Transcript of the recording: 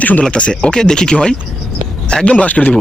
সুন্দর লাগতেছে। ওকে, দেখি কি হয়, একদম ব্লাস্ট করে দিব।